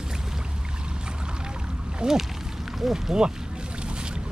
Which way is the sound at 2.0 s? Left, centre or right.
Right.